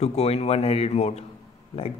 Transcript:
To go in one-handed mode like.